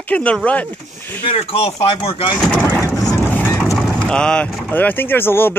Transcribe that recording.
In the rut. You better call 5 more guys before I get this in the bin. I think there's a little bit.